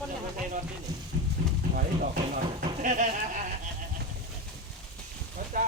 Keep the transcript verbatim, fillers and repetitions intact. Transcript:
ใส่น็อตนี่ ไว้ดอกไปหน่อย